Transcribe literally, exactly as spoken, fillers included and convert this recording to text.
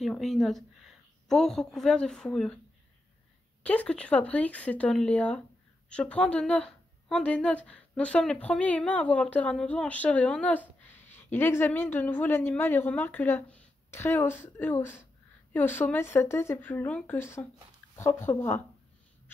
Et une note. Peau recouverte de fourrure. Qu'est-ce que tu fabriques? S'étonne Léa. Je prends de no- des notes. Nous sommes les premiers humains à voir un ptéranodon en chair et en os. Il examine de nouveau l'animal et remarque que la craie au, au, et au sommet de sa tête est plus longue que son propre bras.